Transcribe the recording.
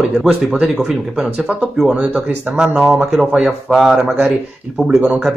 Di questo ipotetico film che poi non si è fatto più hanno detto a Christian: ma no, ma che lo fai a fare, magari il pubblico non capisce.